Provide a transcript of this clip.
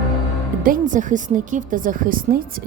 День захисників та захисниць.